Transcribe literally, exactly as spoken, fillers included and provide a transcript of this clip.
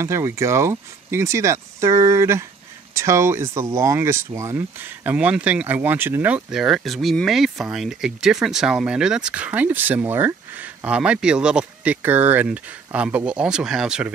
There we go. You can see that third toe is the longest one. And one thing I want you to note there is we may find a different salamander that's kind of similar. Uh, might be a little thicker, and um, but we'll also have sort of